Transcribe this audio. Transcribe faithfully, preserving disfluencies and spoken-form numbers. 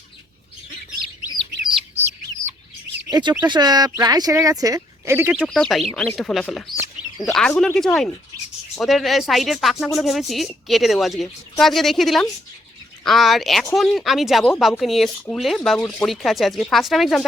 এই চোখটা প্রায় সেরে গেছে, এদিকের চোখটাও তাই অনেকটা ফোলা ফোলা, কিন্তু আরগুলোর কিছু হয়নি। ওদের সাইডের পাখনাগুলো ভেবেছি কেটে দেবো আজকে, তো আজকে দেখিয়ে দিলাম। আর এখন আমি যাব বাবুকে নিয়ে স্কুলে, বাবুর পরীক্ষা আছে আজকে, first time exam.